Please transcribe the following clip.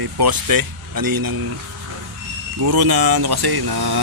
Poste kaninang guro na ano kasi na.